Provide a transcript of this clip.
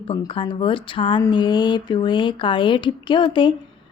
पंखांवर छान निळे, पिवळे, काळे ठिपके होते.